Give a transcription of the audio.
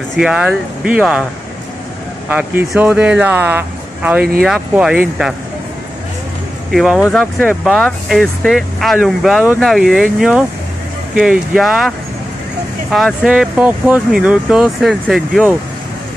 Comercial Viva, aquí sobre la avenida 40. Y vamos a observar este alumbrado navideño que ya hace pocos minutos se encendió.